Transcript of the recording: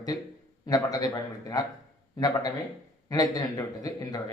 இந்த பட்டத்தை பயன்படுத்தினார். இந்த பட்டமே நிலைத்து நின்றுவிட்டது இன்று வரை.